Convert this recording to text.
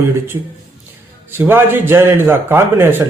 போயிடுச்சு. சிவாஜி ஜெயலலிதா காம்பினேஷன்.